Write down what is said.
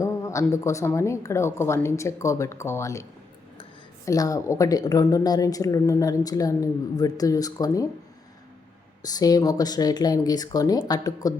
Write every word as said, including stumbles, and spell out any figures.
అందుకోసమని ఇక్కడ ఒక వన్ ఇంచ్ ఎక్కువ పెట్టుకోవాలి. ఇలా ఒకటి రెండున్నర ఇంచులు రెండున్నర ఇంచులు అని విడ్త్ చూసుకొని సేమ్ ఒక స్ట్రైట్ లైన్ గీసుకొని అటు కొద్ది.